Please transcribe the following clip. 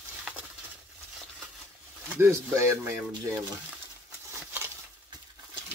This bad mamma jamma.